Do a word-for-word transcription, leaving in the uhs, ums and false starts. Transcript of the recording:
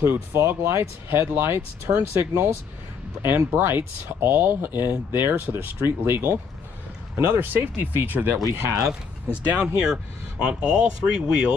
Include fog lights, headlights, turn signals, and brights all in there, so they're street legal. Another safety feature that we have is down here on all three wheels.